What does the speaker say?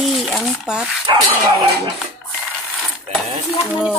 Ang popcorn. Oh.